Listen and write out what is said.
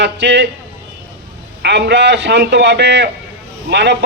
জানাচ্ছি। আমরা শান্তভাবে মানব।